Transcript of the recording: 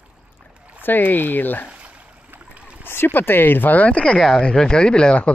Tail. Super tail, fa veramente cagare, cioè incredibile la coda.